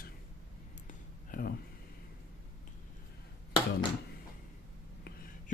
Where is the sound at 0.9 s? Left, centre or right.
Left.